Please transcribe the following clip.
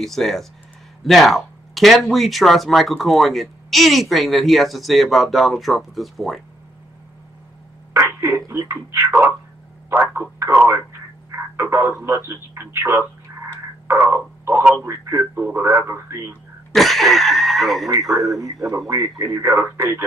Says. Now, can we trust Michael Cohen in anything that he has to say about Donald Trump at this point? You can trust Michael Cohen about as much as you can trust a hungry pit bull that hasn't seen a steak in a week or hasn't eaten in a week, and he's got a steak.